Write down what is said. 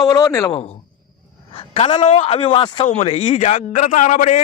నిలవవు. కలలో అవి వాస్తవములే. ఈ జాగ్రత్త అనబడే.